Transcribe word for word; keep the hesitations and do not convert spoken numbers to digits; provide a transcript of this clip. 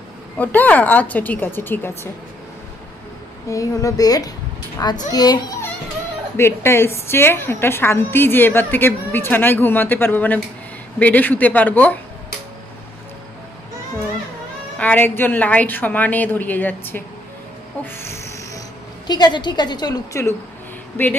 ওটা আচ্ছা ঠিক আছে ঠিক আছে। এই হলো বেড। আজকে বেডটা এসছে, একটা শান্তি যে এবার থেকে বিছানায় ঘুমাতে পারবো, মানে বেডে শুতে পারবো। তো আর একজন লাইট সমানে ধরিয়ে যাচ্ছে। উফ, ঠিক আছে ঠিক আছে, চলুক চলুক। বেডে।